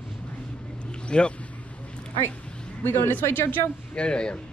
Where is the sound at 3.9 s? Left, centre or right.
Left.